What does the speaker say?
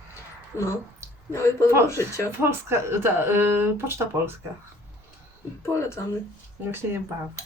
No. Miały podróż życia. Polska, ta, Poczta Polska. Polecamy. Właśnie nie bałam.